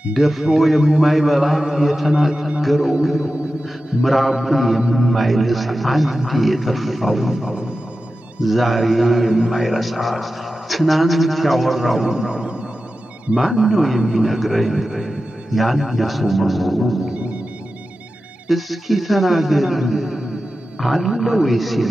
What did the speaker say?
ደፍሮ የማይበላ የተናገረውን፣ ምራቁን የማይልስ አንድ የተፋውን፣ ዛሬ የማይረሳ ትናንት ያወራውን ማን ነው የሚነግረኝ ያነ ሰው መኖሩን? እስኪ ተናገሪ አለ ወይስ?